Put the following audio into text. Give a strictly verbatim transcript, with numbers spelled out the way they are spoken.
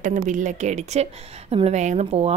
പെട്ടെന്ന് ബില്ലൊക്കെ അടിച്ച് നമ്മൾ വേഗം പോകാൻ.